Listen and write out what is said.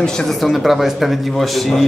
Ze strony Prawa i Sprawiedliwości.